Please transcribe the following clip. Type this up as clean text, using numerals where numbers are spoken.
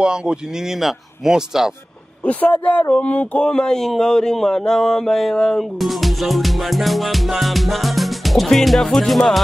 Wangu uchinin'ina more stuff. Usadaro mukoma, inga uri mwana wamai vangu. Zvauri mwana wamama. Kupinda futi.